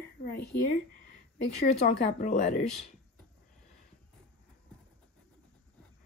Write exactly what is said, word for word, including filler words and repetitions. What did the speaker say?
Right here. Make sure it's all capital letters.